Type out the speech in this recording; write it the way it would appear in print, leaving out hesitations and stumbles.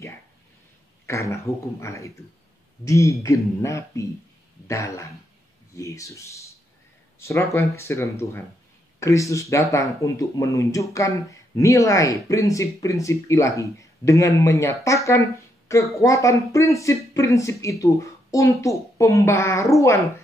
Karena hukum Allah itu digenapi dalam Yesus. Saudara yang kekasih dalam Tuhan, Kristus datang untuk menunjukkan nilai prinsip-prinsip ilahi dengan menyatakan kekuatan prinsip-prinsip itu untuk pembaruan.